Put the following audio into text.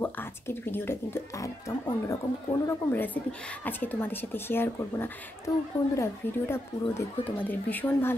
আজকের ভিডিওটা কিন্তু একদম অন্যরকম, কোনো রকম রেসিপি আজকে তোমাদের সাথে শেয়ার করব না। তো বন্ধুরা, ভিডিওটা পুরো দেখো, তোমাদের ভীষণ ভালো।